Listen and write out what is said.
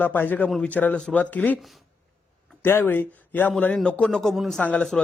पाहिजे का म्हणून विचारायला सुरुवात केली. त्यावेळी या मुलांनी नको नको म्हणून सांगायला सुरुवात.